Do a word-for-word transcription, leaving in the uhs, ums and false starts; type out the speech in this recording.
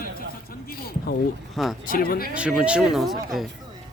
한 오, 한 칠 분? 칠 분 칠 분 남았어요. 예.